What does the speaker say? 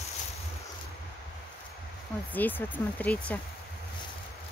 Вот здесь вот смотрите.